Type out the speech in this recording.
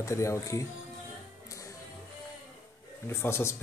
Material aqui, onde eu faço as